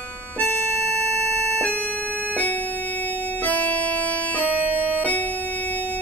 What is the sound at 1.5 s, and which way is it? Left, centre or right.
Keyboard, left.